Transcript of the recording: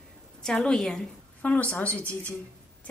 加入盐，放入少许鸡精。